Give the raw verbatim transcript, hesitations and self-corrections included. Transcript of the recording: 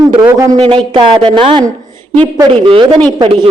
துரோகம் நினைக்காத நான் இப்படி வேதனைப்படுகிறேன்.